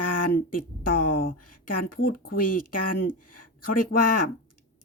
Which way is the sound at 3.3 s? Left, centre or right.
Left.